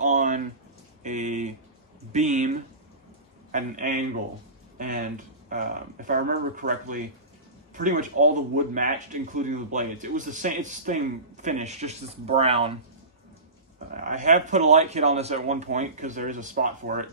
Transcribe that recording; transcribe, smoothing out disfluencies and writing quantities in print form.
On a beam at an angle, and if I remember correctly, pretty much all the wood matched, including the blades. It was the same, it's the same finish, just this brown. I have put a light kit on this at one point because there is a spot for it.